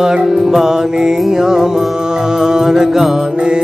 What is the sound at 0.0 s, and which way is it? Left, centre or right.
Music, centre.